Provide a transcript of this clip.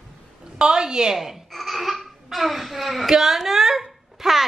Oh yeah. Gunner.